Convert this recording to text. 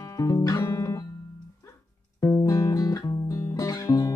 (no speech)